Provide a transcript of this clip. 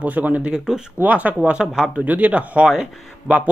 সামশেরগঞ্জের দিকে একটু কুয়াশা কুয়াশা ভাব। তো যদি এটা হয় বা।